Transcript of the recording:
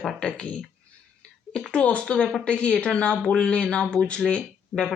ব্যাপারটা কী, একটু অস্ত ব্যাপারটা কি, এটা না বললে না বুঝলে ব্যাপার।